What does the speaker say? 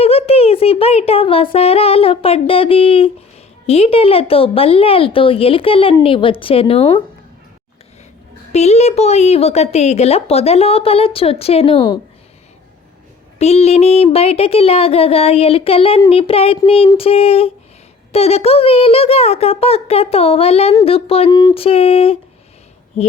తీసి బయట వసరాల పడ్డది. ఈటెలతో బల్లేలతో ఎలుకలన్నీ వచ్చెను. పిల్లిపోయి ఒక తీగల పొదలోపల చొచ్చెను. పిల్లిని బయటకి లాగగా ఎలుకలన్నీ ప్రయత్నించే, తుదకు వీలుగాక పక్క తోవలందు పొంచే.